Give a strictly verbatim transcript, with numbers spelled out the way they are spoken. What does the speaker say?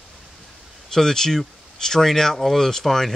so that you strain out all of those fine